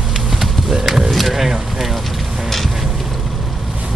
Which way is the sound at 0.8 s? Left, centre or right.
Centre.